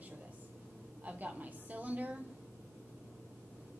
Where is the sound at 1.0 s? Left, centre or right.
Right.